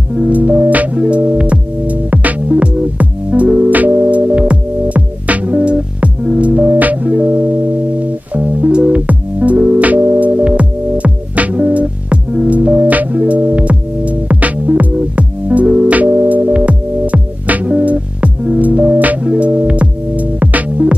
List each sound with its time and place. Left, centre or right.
0.1 s music: right